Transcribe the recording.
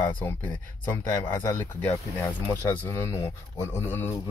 Some penny. Sometimes as a little girl penny, as much as you don't know,